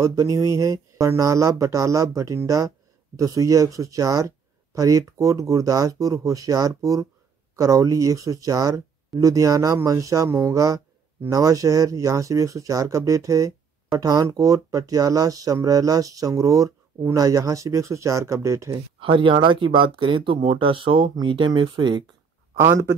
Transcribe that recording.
बनी हुई है। बरनाला, बटाला, भटिंडा, दसुइया 104, फरीदकोट, गुरदासपुर, होशियारपुर, करौली 104, लुधियाना, मनसा, मोगा, नवा शहर यहाँ से भी 104 का अपडेट है। पठानकोट, पटियाला, समरैला, संगरोर, ऊना यहाँ से भी 104 का अपडेट है। हरियाणा की बात करें तो मोटा 100, मीडियम 101। आंध्र।